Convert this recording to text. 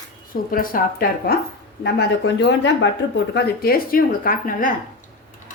சூப்பராக சாஃப்டாக இருக்கும். நம்ம அதை கொஞ்சோண்டு தான் பட்டர் போட்டுக்கோ. அது டேஸ்ட்டையும் உங்களுக்கு காட்டணும்ல.